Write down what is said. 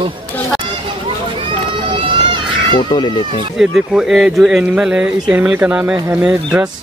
Photo ले लेते हैं। ये देखो, ये जो एनिमल है, इस एनिमल का नाम है हेमेड्रस।